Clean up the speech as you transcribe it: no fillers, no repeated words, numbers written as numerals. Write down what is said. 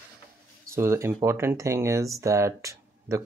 So the important thing is that the